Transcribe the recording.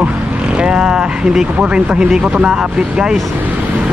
Kaya hindi ko to na-update guys.